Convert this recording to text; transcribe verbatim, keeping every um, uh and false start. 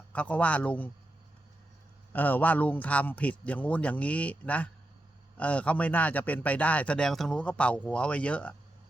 เขาก็ว่าลุง เออว่าลุงทำผิดอย่างงู้นอย่างนี้นะ เออเขาไม่น่าจะเป็นไปได้ แสดงทางนู้นก็เป่าหัวไว้เยอะ